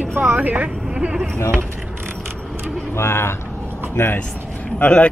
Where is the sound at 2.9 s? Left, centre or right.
Left.